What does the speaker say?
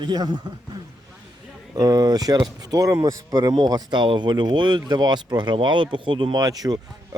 Приємно. Ще раз повторимось, перемога стала вольовою для вас, програвали по ходу матчу.